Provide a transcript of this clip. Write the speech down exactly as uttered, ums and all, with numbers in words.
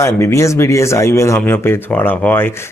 MBBS, BDS, Ayurveda, homeopath વાળા હોય.